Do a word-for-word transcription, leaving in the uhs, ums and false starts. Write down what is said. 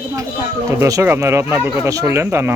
তো দর্শক, আপনার রত্নাপুর কথা শুনলেন, তার নাম।